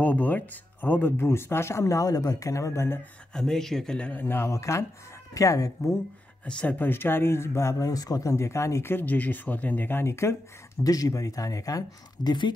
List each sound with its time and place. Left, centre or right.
0.0 s speech: left
3.3 s speech: centre
4.1 s speech: left
6.4 s speech: centre; by 7.9 s left
7.9 s speech: left
8.3 s speech: left
10.8 s speech: left